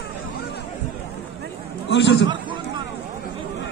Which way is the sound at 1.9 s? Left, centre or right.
Left.